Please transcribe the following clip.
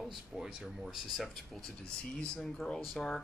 Boys are more susceptible to disease than girls are.